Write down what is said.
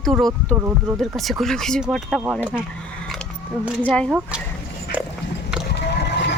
তো রোদ তো রোদ, রোদের কাছে কোনো কিছু পড়তা পড়ে না। তো যাই হোক।